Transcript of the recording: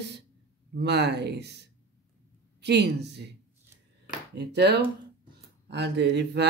Mais 15. Então, a derivada.